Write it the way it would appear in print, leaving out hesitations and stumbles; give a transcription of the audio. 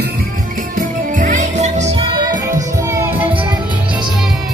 来，感谢，感谢，感谢你，谢谢。